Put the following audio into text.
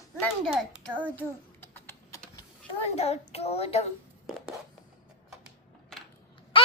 Ben de oturdum. Ben de oturdum.